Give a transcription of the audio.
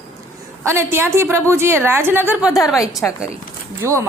અને ત્યાંથી પ્રભુજીએ રાજનગર પધારવા ઈચ્છા કરી. જુઓ.